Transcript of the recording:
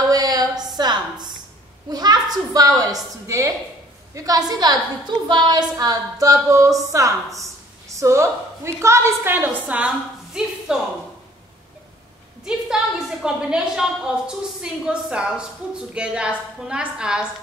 Vowel sounds. We have two vowels today. You can see that the two vowels are double sounds. So we call this kind of sound diphthong. Diphthong is a combination of two single sounds put together, pronounced as